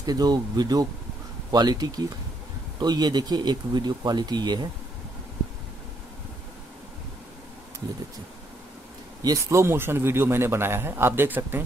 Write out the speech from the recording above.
के जो video quality की, तो ये देखिए एक वीडियो क्वालिटी ये है, ये देखिए ये slow motion video मैंने बनाया है, आप देख सकते हैं।